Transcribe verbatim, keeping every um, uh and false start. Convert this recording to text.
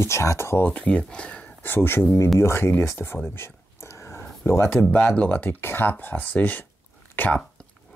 چت ها، توی social media خیلی استفاده می‌شه. لغت بعد لغت cap هستش. Cap.